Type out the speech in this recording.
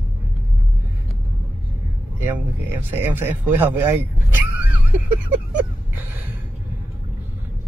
Em sẽ phối hợp với anh.